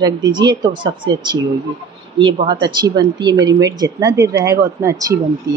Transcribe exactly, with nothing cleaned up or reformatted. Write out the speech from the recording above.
रख दीजिए तो सबसे अच्छी होगी। ये बहुत अच्छी बनती है मैरिनेट, जितना देर रहेगा उतना अच्छी बनती है।